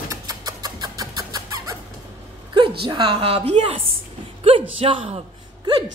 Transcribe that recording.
Good job. Yes. Good job. Good.